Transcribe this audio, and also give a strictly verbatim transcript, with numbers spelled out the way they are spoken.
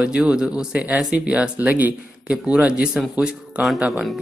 बावजूद उसे ऐसी प्यास लगी कि पूरा जिस्म खुश्क कांटा बन गया।